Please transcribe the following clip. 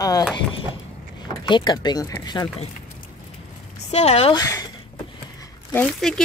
Hiccuping or something. So, thanks again.